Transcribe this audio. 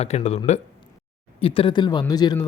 ആക്കേണ്ടതുണ്ട്. ഇത്തരത്തിൽ വന്നുചേരുന്ന.